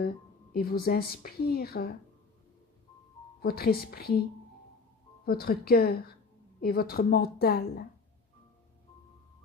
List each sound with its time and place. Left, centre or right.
0.0 s speech: left
3.4 s speech: left
5.2 s speech: left